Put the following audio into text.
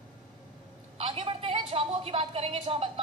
आगे बढ़ते हैं, झाबुआ की बात करेंगे, जहां।